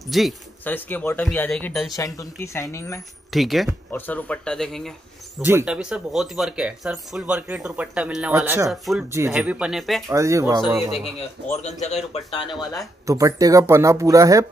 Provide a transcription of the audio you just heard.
जी। Sir इसके bottom भी आ जाएगी डल शैंटून की शाइनिंग में। ठीक है। और सर दुपट्टा देखेंगे, दुपट्टा भी सर बहुत ही वर्क है sir, full work rate दुपट्टा मिलने वाला है sir, full heavy पने पे। अरे वाह, सर ये देखेंगे ऑर्गेन्जा का दुपट्टा आने वाला है। दुपट्टे का पना पूरा है।